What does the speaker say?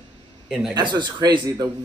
in that game. That's what's crazy. The